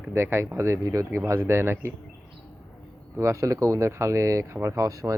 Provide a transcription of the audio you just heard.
দেখাই বাজে ভিডিও থেকে বাজি দেয় নাকি। তো আসলে কবুতর খালে খাবার খাওয়ার সময়।